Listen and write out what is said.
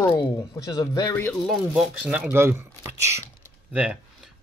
Which is a very long box, and that will go there.